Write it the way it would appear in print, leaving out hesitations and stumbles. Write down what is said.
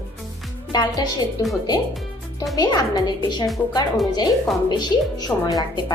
ডালটা সেদ্ধ হতে, তবে আপনাদের প্রেসার কুকার অনুযায়ী কম বেশি সময় লাগতে পারে।